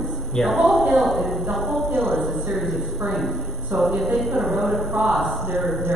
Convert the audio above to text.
Yeah. The whole hill is a series of springs. So if they put a road across, their